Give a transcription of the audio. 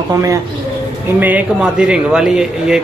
आँखों में है। इनमें एक मादी रिंग वाली है, ये।